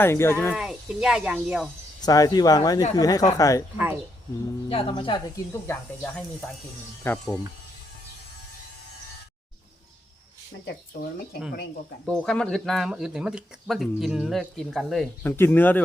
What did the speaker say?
อย่างเดียวใช่ไหม ใช่กินหญ้าอย่างเดียว ทรายที่วางไว้นี่คือให้เขาไข่ ไข่ อืม หญ้าธรรมชาติจะกินทุกอย่างแต่อย่าให้มีสารเคมี ครับผม มันจะตัวไม่แข็งแรงกว่ากัน โตขั้นมันอึดนะมันอึดนี่มันจะกินเลยกินกันเลย มันกินเนื้อด้วย